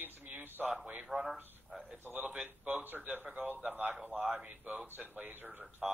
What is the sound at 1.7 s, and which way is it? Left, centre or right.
Speech, centre.